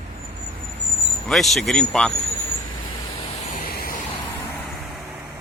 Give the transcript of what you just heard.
Вище Грін Парк.